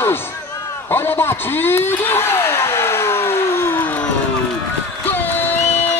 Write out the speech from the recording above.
Olha a batida! Gol!